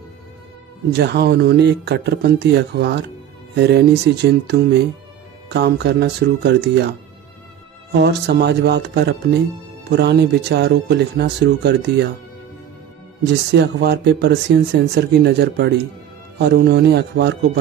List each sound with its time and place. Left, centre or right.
0.9 s speech: right
7.9 s speech: right
13.5 s speech: right